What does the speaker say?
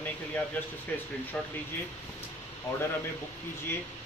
के लिए आप जस्ट इसका स्क्रीनशॉट लीजिए, ऑर्डर हमें बुक कीजिए।